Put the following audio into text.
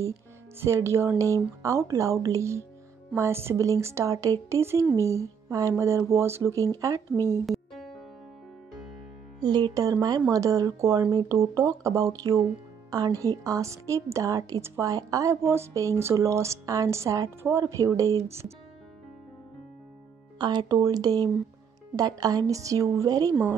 Said your name out loudly. My siblings started teasing me. My mother was looking at me. Later, my mother called me to talk about you, and he asked if that is why I was being so lost and sad for a few days. I told them that I miss you very much.